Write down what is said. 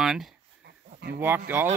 They walked all